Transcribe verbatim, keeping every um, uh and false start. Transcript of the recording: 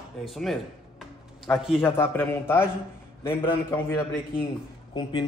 É isso mesmo. Aqui já tá a pré-montagem. Lembrando que é um virabrequim com pino.